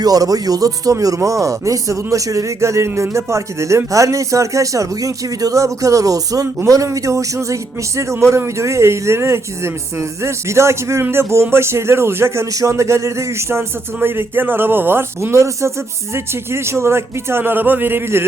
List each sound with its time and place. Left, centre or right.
0.0 s speech: right
6.7 s a man's voice: right
12.5 s a man's voice: right
15.2 s a man's voice: right